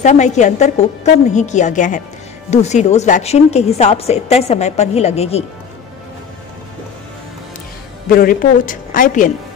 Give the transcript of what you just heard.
समय के अंतर को कम नहीं किया गया है। दूसरी डोज वैक्सीन के हिसाब से तय समय पर ही लगेगी। Bureau report, IPN।